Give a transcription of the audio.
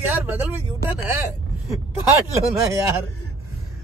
यार बगल में यूटर्न है, काट लो ना यार।